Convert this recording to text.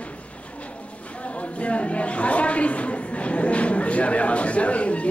Acá, Cris. Ya.